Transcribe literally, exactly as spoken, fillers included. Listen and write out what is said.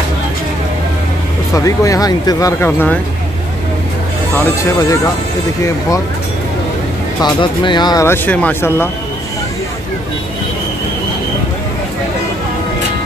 तो सभी को यहाँ इंतज़ार करना है साढ़े छः बजे का। ये देखिए बहुत तादाद में यहाँ रश है माशाल्लाह।